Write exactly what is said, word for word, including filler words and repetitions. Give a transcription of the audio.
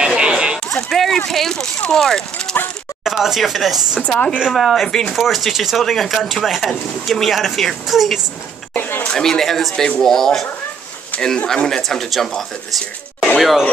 It's a very painful sport. I volunteer for this. I'm talking about. I'm being forced to. She's holding a gun to my head. Get me out of here, please. I mean, they have this big wall, and I'm gonna attempt to jump off it this year. We are.